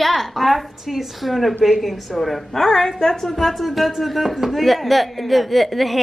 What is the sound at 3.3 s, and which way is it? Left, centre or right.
Speech, centre.